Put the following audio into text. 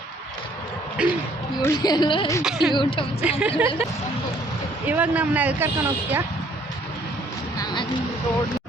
ಇವಳೆಲ್ಲ YouTube channel. ಇವಾಗ ನಮ್ಮನ್ನ ಎಲ್ಲಿ ಕರ್ಕೊಂಡು ಹೋಗ್ತೀಯಾ? ನಾನು ರೋಡ್.